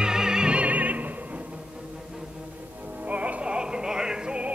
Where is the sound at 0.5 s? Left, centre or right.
Right.